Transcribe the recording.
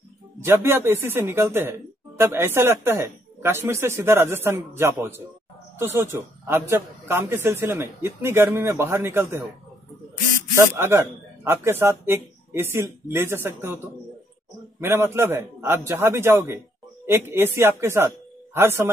जब भी आप एसी से निकलते हैं तब ऐसा लगता है कश्मीर से सीधा राजस्थान जा पहुंचे। तो सोचो, आप जब काम के सिलसिले में इतनी गर्मी में बाहर निकलते हो तब अगर आपके साथ एक एसी ले जा सकते हो तो मेरा मतलब है आप जहां भी जाओगे एक एसी आपके साथ हर समय।